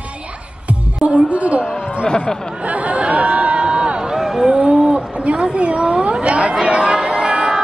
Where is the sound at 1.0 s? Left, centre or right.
Right.